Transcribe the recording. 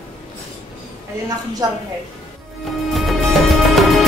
غادي ناخذ نجرب هادي.